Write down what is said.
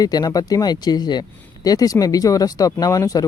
તેના પતિમાં ઈચ્છે છે. તેથી જ મેં બીજો રસ્તો અપનાવવાનું શરૂ.